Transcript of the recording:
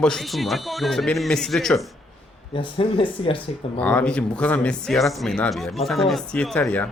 Şutum var. Yoksa benim Messi de çöp. Ya senin Messi gerçekten bana Abicim bu kadar Messi yaratmayın abi ya. Bir tane Messi yeter ya.